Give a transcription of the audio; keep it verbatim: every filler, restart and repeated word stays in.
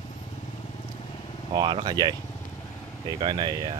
Hoa rất là dày. Thì cây này.